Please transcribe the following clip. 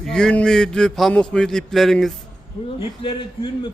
Yün müydü, pamuk muydu ipleriniz? İpleri yün mü?